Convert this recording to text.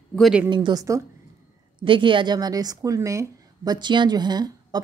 Good evening दोस्तों। देखिए आज हमारे स्कूल में बच्चियां जो हैं।